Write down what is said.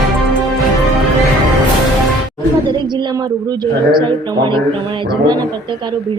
દરેક જિલ્લામાં રૂબરૂ જઈ લોકશાહી પ્રમાણે જિલ્લાના પત્રકારો.